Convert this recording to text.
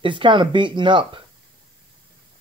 It's kind of beaten up.